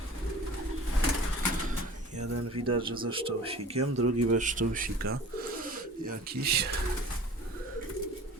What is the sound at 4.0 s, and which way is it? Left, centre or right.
Speech, right.